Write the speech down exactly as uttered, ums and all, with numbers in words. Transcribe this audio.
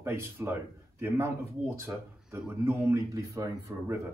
Base flow, the amount of water that would normally be flowing through a river.